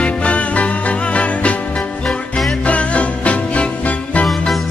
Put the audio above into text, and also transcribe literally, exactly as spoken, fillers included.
Take my heart forever if you want.